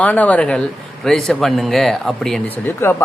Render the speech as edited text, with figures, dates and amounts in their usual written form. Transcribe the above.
மாணவர்கள் ரெஜிஸ்டர் பண்ணுங்க அப்படின்னு சொல்லி.